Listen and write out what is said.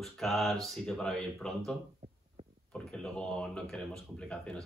Buscar sitio para vivir pronto, porque luego no queremos complicaciones.